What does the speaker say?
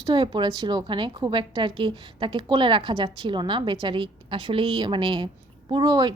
হয়ে পড়েছিল ওখানে, খুব একটা আর কি তাকে কোলে রাখা যাচ্ছিল না বেচারি, আসলেই মানে পুরো।